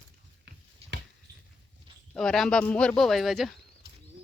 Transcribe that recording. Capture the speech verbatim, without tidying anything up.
હવે આંબા મોર બહુ આવ્યા છે.